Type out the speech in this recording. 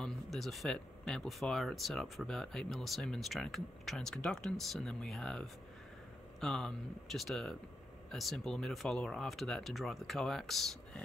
There's a FET amplifier. It's set up for about 8 millisiemens transconductance, and then we have just a simple emitter follower after that to drive the coax.